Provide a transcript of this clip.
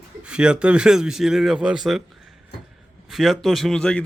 Fiyatta biraz bir şeyler yaparsan fiyat da hoşumuza gider.